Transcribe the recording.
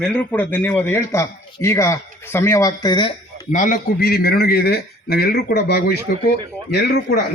ಎಲ್ಲರೂ ಕೂಡ ಧನ್ಯವಾದ ಹೇಳ್ತಾ, ಈಗ ಸಮಯವಾಗ್ತಾ ಇದೆ. 4 ಬೀದಿ ಮೆರವಣಿಗೆ ಇದೆ. ನಾವೆಲ್ಲರೂ ಕೂಡ ಭಾಗವಹಿಸಬೇಕು. ಎಲ್ಲರೂ ಕೂಡ.